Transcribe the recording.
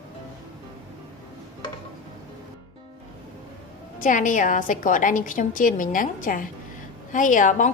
ចានេះសាច់ក្រកដែលនាងខ្ញុំចៀនមិញហ្នឹងចាហើយបង។